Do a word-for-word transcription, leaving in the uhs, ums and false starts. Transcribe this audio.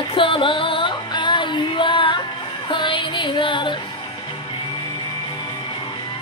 この愛は灰になる。